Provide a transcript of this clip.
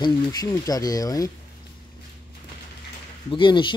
160mm짜리에요. 무게는